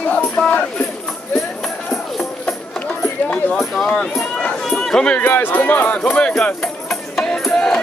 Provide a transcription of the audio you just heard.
Come here, guys. Come on. Come here, guys.